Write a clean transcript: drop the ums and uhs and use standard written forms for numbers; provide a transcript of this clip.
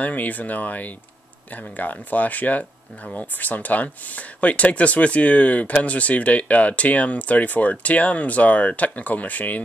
Even though I haven't gotten Flash yet, and I won't for some time. Wait, take this with you. Pens received TM34. TMs are technical machines.